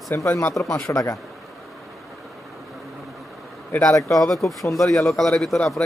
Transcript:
Same price মাত্র 500 টাকা। এটা আরেকটা হবে খুব সুন্দর ইয়েলো কালারের ভিতরে। আপনারা।